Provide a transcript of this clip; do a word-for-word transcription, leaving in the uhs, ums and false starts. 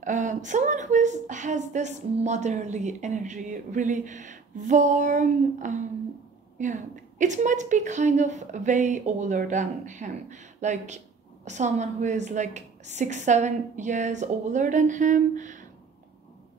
Um, someone who is has this motherly energy, really warm. Um, yeah, it might be kind of way older than him, like someone who is like six, seven years older than him.